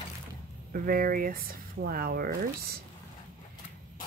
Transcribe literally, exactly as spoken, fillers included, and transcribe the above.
Various flowers.